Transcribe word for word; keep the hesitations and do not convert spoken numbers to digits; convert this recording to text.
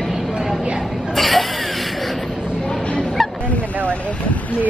I don't even know any of the